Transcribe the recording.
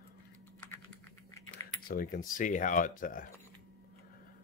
So we can see how it